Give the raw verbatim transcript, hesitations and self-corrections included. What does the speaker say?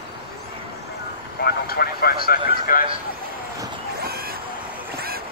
Final twenty-five seconds, guys.